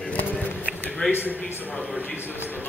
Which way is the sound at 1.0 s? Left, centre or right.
Left.